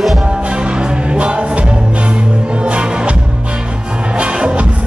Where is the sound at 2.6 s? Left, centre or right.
Right.